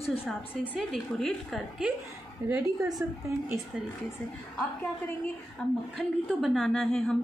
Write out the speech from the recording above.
उस हिसाब से इसे डेकोरेट करके रेडी कर सकते हैं इस तरीके से। अब क्या करेंगे, अब मक्खन भी तो बनाना है हम।